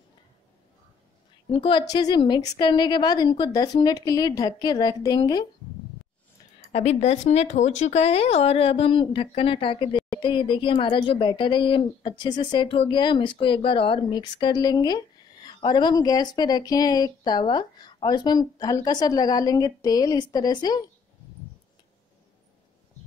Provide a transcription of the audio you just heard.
इनको अच्छे से मिक्स करने के बाद इनको 10 मिनट के लिए ढक के रख देंगे। अभी 10 मिनट हो चुका है और अब हम ढक्कन हटा के देखते हैं। ये देखिए हमारा जो बैटर है ये अच्छे से सेट हो गया है। हम इसको एक बार और मिक्स कर लेंगे। और अब हम गैस पे रखे हैं एक तवा और इसमें हम हल्का सा लगा लेंगे तेल इस तरह से।